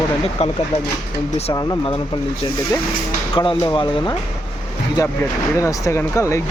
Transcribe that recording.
అంటే కలకత్తా పంపిస్తానన్న మదనపల్లి నుంచి అంటే ఇది ఇక్కడ వాళ్ళ ఇది అప్డేట్. వీడియో నచ్చితే కనుక లైక్.